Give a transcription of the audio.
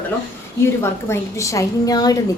ഈ ഒരു വർക്ക് ഭയങ്കര ഷൈനിങ് ആയിട്ട്.